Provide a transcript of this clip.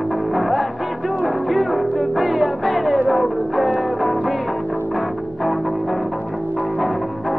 But she's too cute to be a minute over 17.